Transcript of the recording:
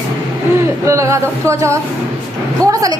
लो लगा दो थोड़ा सा, थोड़ा सा।